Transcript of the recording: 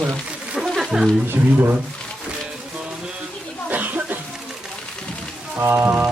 네, 22번. 아.